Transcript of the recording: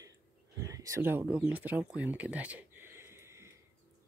Сюда удобно травку им кидать.